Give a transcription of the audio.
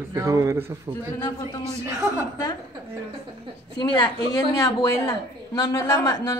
Déjame ver esa foto. Es una foto muy viejita. Sí, mira, ella es mi abuela. No, no es la. No.